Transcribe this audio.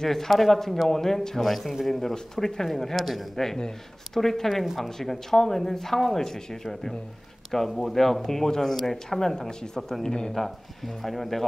이제 사례 같은 경우는 제가 말씀드린 대로 스토리텔링을 해야 되는데 스토리텔링 방식은 처음에는 상황을 제시해줘야 돼요. 그러니까 뭐 내가 공모전에 참여한 당시 있었던 일입니다. 아니면 내가